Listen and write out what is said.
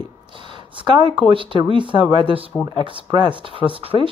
Sky coach Teresa Weatherspoon expressed frustration.